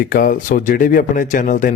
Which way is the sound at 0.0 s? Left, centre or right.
Left.